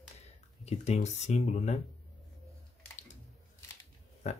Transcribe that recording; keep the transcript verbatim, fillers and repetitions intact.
Aqui tem o símbolo, né? Tá?